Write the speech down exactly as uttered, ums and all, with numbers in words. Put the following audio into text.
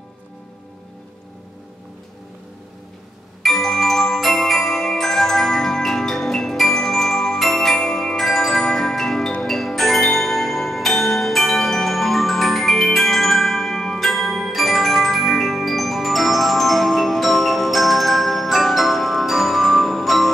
(no speech)